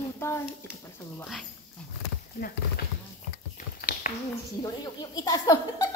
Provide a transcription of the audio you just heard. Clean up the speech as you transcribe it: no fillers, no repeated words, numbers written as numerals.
Ito pala sa baba. Ay. Na. Yung itaas na.